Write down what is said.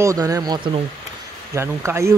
Toda, né? A moto já não caiu.